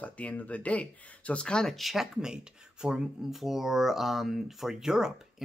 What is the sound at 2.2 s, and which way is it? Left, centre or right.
Speech, centre.